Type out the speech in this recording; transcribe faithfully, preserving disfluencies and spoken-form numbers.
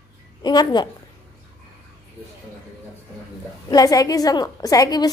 Ingat nggak? Setengah ingat, setengah enggak. Lah, saiki saiki wis.